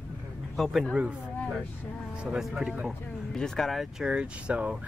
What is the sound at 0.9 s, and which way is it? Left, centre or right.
Speech, centre.